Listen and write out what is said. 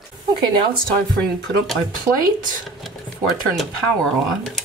Okay, now it's time for me to put up my plate before I turn the power on.